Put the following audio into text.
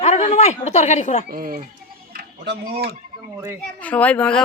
আর ওটা নয়, ওটা তরকারি করা। সবাই ভাগা।